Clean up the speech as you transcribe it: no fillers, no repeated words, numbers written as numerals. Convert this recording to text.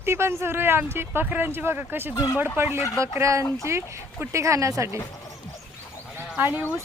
ती पण सुरू आहे आमची. बकऱ्यांची बघा कशी झुंबड पडली बकऱ्यांची कुट्टी खाण्यासाठी. आणि ऊस.